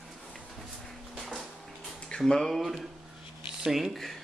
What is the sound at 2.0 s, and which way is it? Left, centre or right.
Speech, centre.